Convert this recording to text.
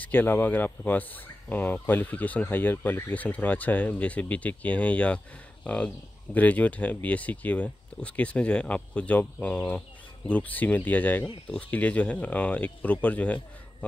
इसके अलावा अगर आपके पास qualification, higher qualification थोड़ा अच्छा है, जैसे बीटेक किए हैं या ग्रेजुएट हैं, बीएससी किए हुए हैं, तो उस केस में जो है आपको job group C में दिया जाएगा। तो उसके लिए जो है एक प्रॉपर जो है।